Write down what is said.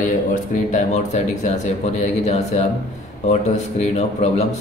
और screen time out settings यहाँ से ओपन हो जाएगी, जहाँ से आप auto screen off problem.